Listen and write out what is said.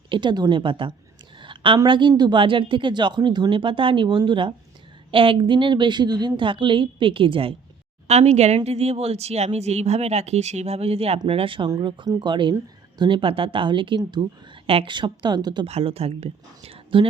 এটা ধনেপাতা। আমরা কিন্তু বাজার থেকে যখনই ধনেপাতা আনি বন্ধুরা, একদিনের বেশি দুদিন থাকলেই পেকে যায়। আমি গ্যারান্টি দিয়ে বলছি, আমি যেইভাবে রাখি সেইভাবে যদি আপনারা সংরক্ষণ করেন ধনেপাতা, তাহলে কিন্তু এক সপ্তাহ অন্তত ভালো থাকবে। ধনে।